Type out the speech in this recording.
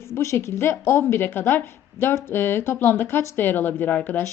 Bu şekilde 11'e kadar 4 toplamda kaç değer alabilir arkadaşlar?